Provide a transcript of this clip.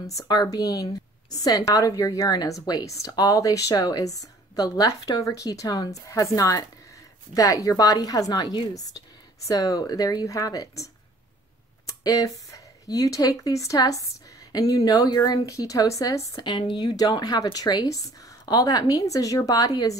Are being sent out of your urine as waste. All they show is the leftover ketones that your body has not used. So there you have it. If you take these tests and you know you're in ketosis and you don't have a trace, all that means is your body is